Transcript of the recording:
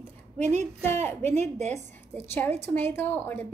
We need this, the cherry tomato or the